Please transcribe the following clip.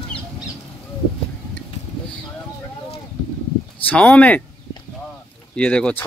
छांव में, ये देखो।